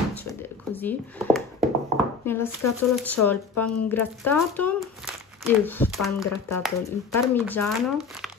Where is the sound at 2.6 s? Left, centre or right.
Left.